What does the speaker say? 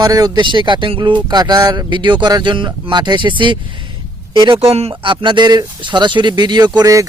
উদ্দেশ্যে এই কাটিংগুলো কাটার ভিডিও করার জন্য মাঠে এসেছি। এরকম আপনাদের সরাসরি ভিডিও করে।